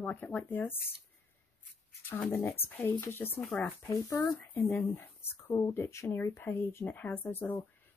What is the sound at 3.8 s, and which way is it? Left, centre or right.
Speech, left.